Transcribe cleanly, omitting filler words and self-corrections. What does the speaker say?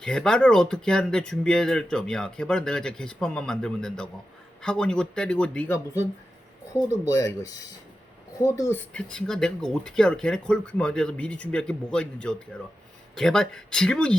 개발을 어떻게 하는데 준비해야 될 점. 야, 개발은 내가 이제 게시판만 만들면 된다고. 학원이고 때리고 네가 무슨 코드 뭐야 이거 씨. 코드 스태치인가? 내가 그거 어떻게 알아? 걔네 커리큘럼 어디에서 미리 준비할 게 뭐가 있는지 어떻게 알아? 개발 질문.